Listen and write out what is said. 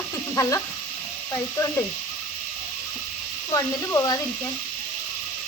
നല്ല പഴുത്തോണ്ട് മണ്ണിൽ പോകാതിരിക്കാൻ.